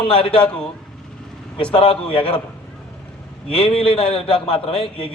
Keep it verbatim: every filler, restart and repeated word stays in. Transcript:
ఉన్న అరిటాకు విస్తరాకు ఎగరదు, ఏమీ లేని అరిటాకు మాత్రమే ఎగిరి.